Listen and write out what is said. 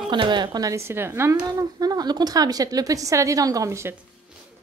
Qu'on a laissé le... Non, non, non, non, non, le contraire, Bichette. Le petit saladier dans le grand, Bichette.